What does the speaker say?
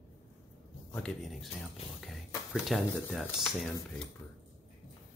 I'll give you an example, okay? Pretend that that's sandpaper.